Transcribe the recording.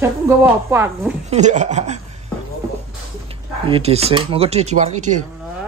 Aku nggawa apa aku? Iki dhisik, monggo Di diwarki Di.